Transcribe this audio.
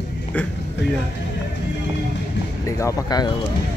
Aí, ó. Legal pra caramba.